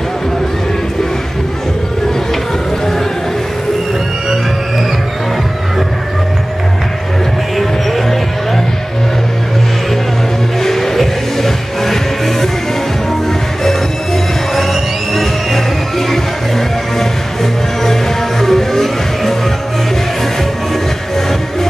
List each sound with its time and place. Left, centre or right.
7.5 s music: centre
10.6 s music: centre
14.5 s music: centre